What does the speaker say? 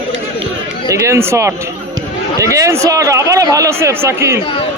Again shot, again shot, আবারও ভালো save Shakil.